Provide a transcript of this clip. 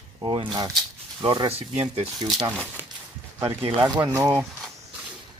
O en los recipientes que usamos, para que el agua no.